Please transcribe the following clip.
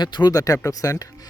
Through the TapTapSend.